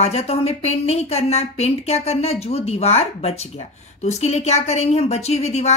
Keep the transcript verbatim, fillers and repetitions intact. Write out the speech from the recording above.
तो हमें पेंट नहीं करना है, पेंट क्या करना है, जो दीवार बच गया। तो उसके लिए क्या करेंगे हम, बची हुई दीवार।